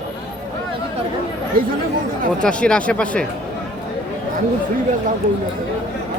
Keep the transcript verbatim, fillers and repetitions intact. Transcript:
পঁচাশির আশেপাশে।